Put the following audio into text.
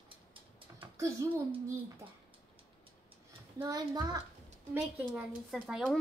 Because you will need that. No, I'm not making any since I only